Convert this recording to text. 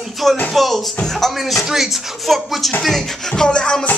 Toilet bowls. I'm in the streets. Fuck what you think. Call it homicide.